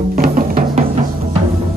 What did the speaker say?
(no speech)